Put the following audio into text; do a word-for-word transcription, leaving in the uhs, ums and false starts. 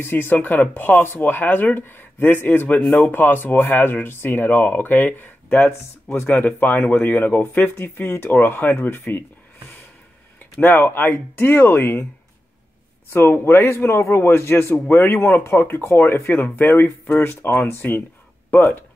See some kind of possible hazard. This is with no possible hazard seen at all, okay? That's what's gonna define whether you're gonna go fifty feet or a hundred feet. Now, ideally, so what I just went over was just where you wanna park your car if you're the very first on scene. But